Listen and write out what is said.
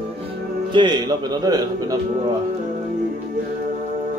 Ces los pem no, los pem no kuv.